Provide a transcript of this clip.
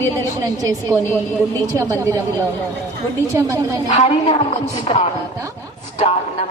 దర్శనం చేసుకొని గుండీచా మందిరంలో, గుండీచా మందిరాన్ని హరినామ వచ్చిన తర్వాత స్టాల్.